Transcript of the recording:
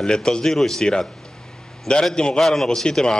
للتصدير والاستيراد. ده ردي مقارنة بسيطة مع.